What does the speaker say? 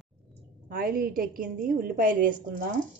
Oil heat ఎక్కింది, ఉల్లిపాయలు వేసుకుందాం.